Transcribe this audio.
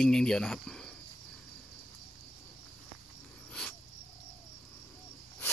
อย่างเดียวนะครับ